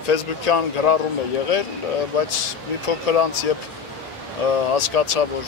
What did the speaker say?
Facebook-յան գրառում է եղել, բայց մի փոքր անց, երբ հասկացա, որ